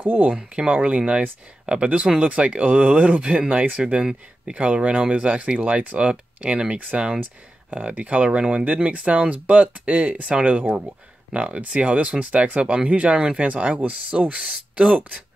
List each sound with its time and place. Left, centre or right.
0.0 s speech: right
0.3 s speech: right
3.7 s speech: right
4.6 s speech: right